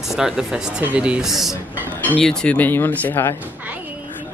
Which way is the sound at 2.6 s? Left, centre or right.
Left.